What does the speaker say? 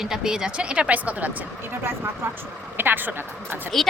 পেয়ে যাচ্ছেন। এটার প্রাইস কত রাখছেন? এটা প্রাইস মাত্র 800 টাকা। এটা 800 টাকা। আচ্ছা, এইটা।